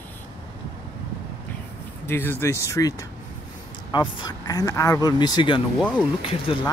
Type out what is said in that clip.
This is the street of Ann Arbor, Michigan. Wow, look at the